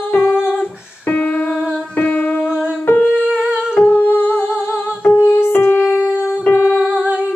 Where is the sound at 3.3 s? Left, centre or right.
Centre.